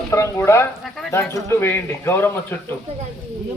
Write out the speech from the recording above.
వస్త్రం కూడా దాని చుట్టూ వేయండి, గౌరమ్మ చుట్టూ.